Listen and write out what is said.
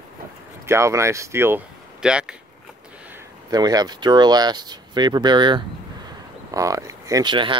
Galvanized steel deck. Then we have Duralast vapor barrier, 1.5 inch